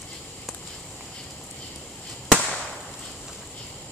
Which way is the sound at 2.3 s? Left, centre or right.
Centre.